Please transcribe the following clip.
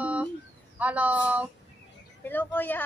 Hello. Hello, kuya.